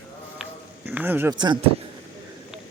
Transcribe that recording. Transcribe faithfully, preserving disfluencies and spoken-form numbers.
Ми вже в центрі.